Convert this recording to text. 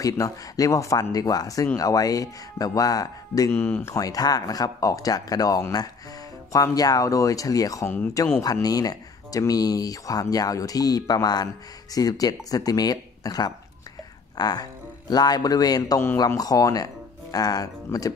พิษเนาะเรียกว่าฟันดีกว่า ซึ่งเอาไว้แบบว่าดึงหอยทากนะครับออกจากกระดองนะ ความยาวโดยเฉลี่ยของเจ้างูพันธุ์นี้เนี่ยจะมีความยาวอยู่ที่ประมาณ 47 เซนติเมตรนะครับ ลายบริเวณตรงลำคอเนี่ย มันจะ